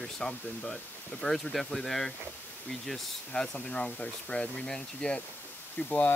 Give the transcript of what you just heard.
Or something, but the birds were definitely there. We just had something wrong with our spread. We managed to get two